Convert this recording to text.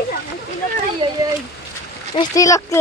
Ay, ay, ay. Estilo.